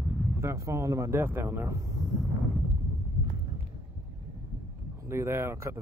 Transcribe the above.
Without falling to my death down there. I'll do that. I'll cut the